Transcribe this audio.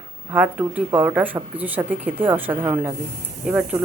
ভাত, রুটি, পরোটা সব কিছুর সাথে খেতে অসাধারণ লাগে। এবার চলুন।